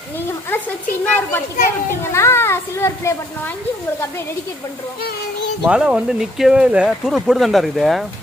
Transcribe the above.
நீங்க மனசு வச்சு இன்னொரு 10K விட்டீங்கன்னா silver play button வாங்கி உங்களுக்கு அப்படியே டெடிகேட் பண்ணிருவோம். மழை வந்து நிற்கவே இல்லை, தூரல் போட்டு தாண்டா இருக்குது.